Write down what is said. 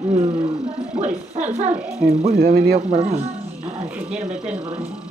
Boris, sal, sal. El Boris ha venido a comprar. Ah, se quiere meter por ahí.